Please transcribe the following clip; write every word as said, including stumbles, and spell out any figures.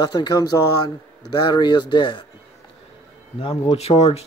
Nothing comes on. The battery is dead. Now I'm gonna charge.